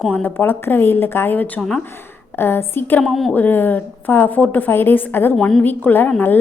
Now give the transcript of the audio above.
அந்த பொழக்கிற வெயிலில் காய வச்சோன்னா சீக்கிரமாகவும் ஒரு 4 to 5 days, அதாவது 1 வீக்குள்ளார நல்லா.